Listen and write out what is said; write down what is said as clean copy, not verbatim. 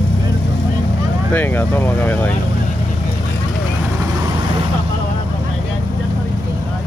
Venga, toda la cabeza ahí.